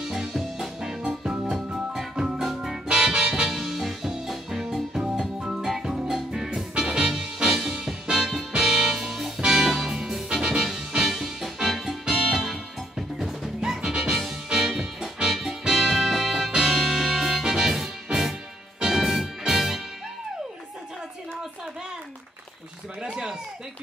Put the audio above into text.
The Central Latino All-Star Band. Muchísimas gracias. Thank you.